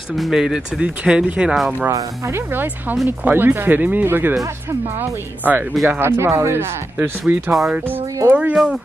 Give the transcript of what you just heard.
Made it to the candy cane aisle, Mariah. I didn't realize how many cool ones Are you kidding me? Look at this. Hot tamales. All right, we got hot tamales. There's SweeTarts. Oreo. Oreo.